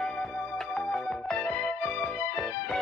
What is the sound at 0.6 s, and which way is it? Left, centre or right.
Music, centre.